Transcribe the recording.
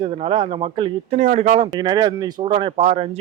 அந்த மக்கள் இத்தனை ஆண்டு காலம் நிறைய இன்னைக்கு சொல்றானே.